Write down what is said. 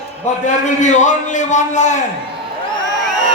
But there will be only one lion.